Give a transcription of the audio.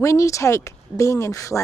When you take being in flow